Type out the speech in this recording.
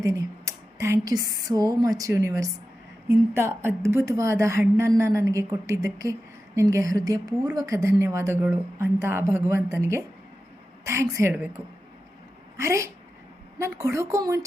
ಇದ್ದೀನಿ, "Thank you so much, universe. ಇಂಥ ಅದ್ಭುತವಾದ ಹಣ್ಣನ್ನು ನನಗೆ ಕೊಟ್ಟಿದ್ದಕ್ಕೆ ನಿನಗೆ ಹೃದಯಪೂರ್ವಕ ಧನ್ಯವಾದಗಳು" ಅಂತ ಆ ಭಗವಂತನಿಗೆ thanks ಹೇಳಬೇಕು. ಅರೆ, ನಾನು ಕೊಡೋಕ್ಕೂ ಮುಂಚೆ.